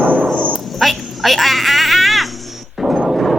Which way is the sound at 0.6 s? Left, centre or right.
Centre.